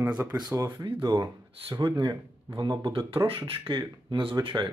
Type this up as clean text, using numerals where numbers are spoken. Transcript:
Не записував відео, сьогодні воно буде трошечки незвичайне.